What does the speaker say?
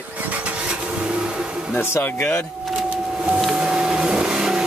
Doesn't that sound good?